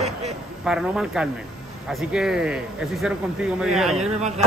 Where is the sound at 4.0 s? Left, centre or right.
Right.